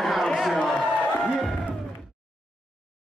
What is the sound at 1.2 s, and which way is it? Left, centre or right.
Music, centre.